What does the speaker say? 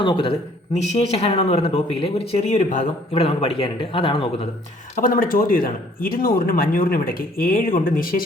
നോക്കുന്നത് നിശേഷഹരണം എന്ന് പറയുന്ന ടോപ്പിക്കിലെ ഒരു ചെറിയൊരു ഭാഗം ഇവിടെ നമുക്ക് പഠിക്കാനുണ്ട്, അതാണ് നോക്കുന്നത്. അപ്പോൾ നമ്മുടെ ചോദ്യം ഇതാണ്: 200-നും 500-നും ഇടയ്ക്ക് 7 കൊണ്ട് നിശേഷ